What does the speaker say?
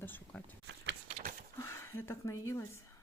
Шукати. Я так наїлась.